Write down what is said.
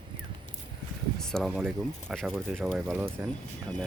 আসসালামু আলাইকুম, আশা করছি সবাই ভালো আছেন। আমি